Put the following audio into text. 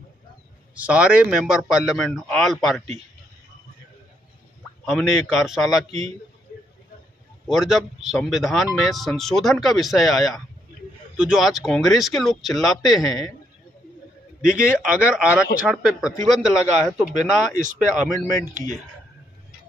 सारे member parliament, all party, हमने एक कार्यशाला की और जब संविधान में संशोधन का विषय आया तो जो आज कांग्रेस के लोग चिल्लाते हैं, देखिए अगर आरक्षण पे प्रतिबंध लगा है तो बिना इस पे अमेंडमेंट किए।